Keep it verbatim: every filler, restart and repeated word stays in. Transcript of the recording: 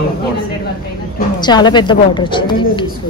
చాలా పెద్ద బార్డర్ వచ్చింది.